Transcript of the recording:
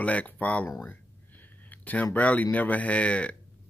Black following. Tim Bradley never had.